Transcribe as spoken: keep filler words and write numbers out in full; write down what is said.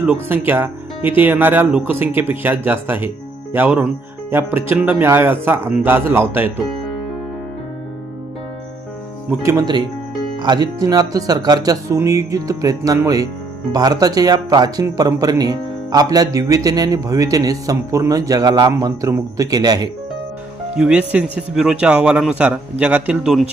लोकसंख्या इथे येणाऱ्या लोकसंख्येपेक्षा जास्त आहे. यावरून या प्रचंड मेळाव्याचा अंदाज लावता येतो. मुख्यमंत्री आदित्यनाथ सरकारच्या सुनियोजित प्रयत्नांमुळे भारताच्या या प्राचीन परंपरेने आपल्या दिव्यतेने आणि भव्यतेने संपूर्ण जगाला मंत्रमुग्ध केले आहे. U S census ब्युरोच्या अहवालानुसार जगातील दोनशे.